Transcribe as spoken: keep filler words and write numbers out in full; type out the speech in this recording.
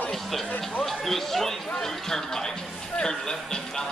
There. Do a swing through, turn right, turn left and bounce.